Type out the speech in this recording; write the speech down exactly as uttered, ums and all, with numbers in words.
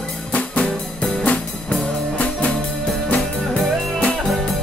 (no speech)